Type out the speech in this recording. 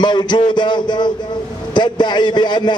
موجودة تدعي بأنها.